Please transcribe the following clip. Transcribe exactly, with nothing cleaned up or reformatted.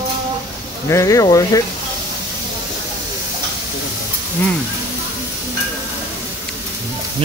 ネギ美味しい。うん。